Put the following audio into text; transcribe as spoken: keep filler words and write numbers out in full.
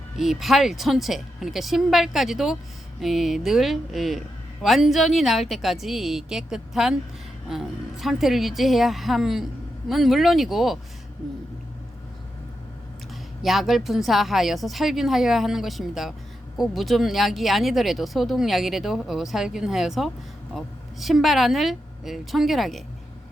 이 발 전체, 그러니까 신발까지도 늘 완전히 나을 때까지 깨끗한 음, 상태를 유지해야 함은 물론이고 음, 약을 분사하여서 살균하여야 하는 것입니다. 꼭 무좀약이 아니더라도 소독약이라도 어, 살균하여서 어, 신발 안을 청결하게.